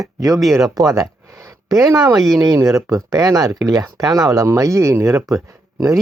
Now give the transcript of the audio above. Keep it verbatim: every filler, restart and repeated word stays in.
ஜோபியை ரப்பாத. பேனா மையினை நிரப்பு. பேனா இருக்கு இல்லையா, பேனாவில் மையை நிரப்பு. நிறைய.